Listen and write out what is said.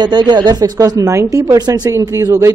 कहता है कि अगर फिक्स कॉस्ट 90% से इंक्रीज हो गई।